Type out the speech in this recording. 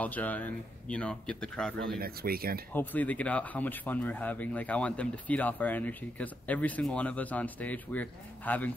And, you know, get the crowd really next weekend. Hopefully they get out how much fun we're having. Like, I want them to feed off our energy, because every single one of us on stage, we're having